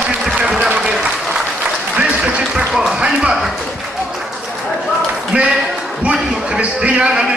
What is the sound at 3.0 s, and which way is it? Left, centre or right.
Speech, centre.